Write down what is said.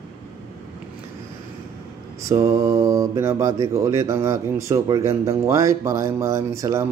So, binabati ko ulit ang aking super gandang wife. Maraming maraming salamat.